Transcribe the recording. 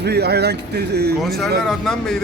Bir hayran kitleniz Konserler Adnan Bey'de.